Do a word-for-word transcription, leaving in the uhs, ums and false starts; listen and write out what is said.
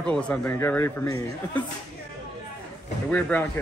Or something. Get ready for me. The weird brown kid.